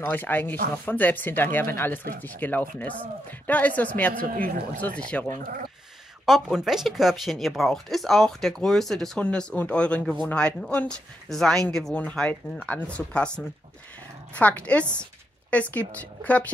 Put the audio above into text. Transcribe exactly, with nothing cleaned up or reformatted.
Euch eigentlich noch von selbst hinterher, wenn alles richtig gelaufen ist. Da ist es mehr zum Üben und zur Sicherung. Ob und welche Körbchen ihr braucht, ist auch der Größe des Hundes und euren Gewohnheiten und seinen Gewohnheiten anzupassen. Fakt ist, es gibt Körbchen,